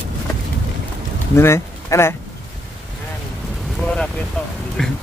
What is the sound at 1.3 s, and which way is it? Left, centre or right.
Speech, centre.